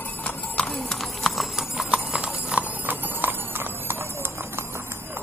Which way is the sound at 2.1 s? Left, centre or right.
Centre.